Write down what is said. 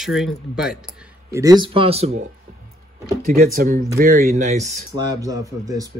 But it is possible to get some very nice slabs off of this.